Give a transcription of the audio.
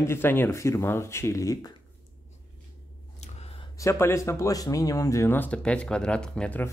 Кондиционер фирмы Arçelik. Вся полезная площадь минимум 95 квадратных метров.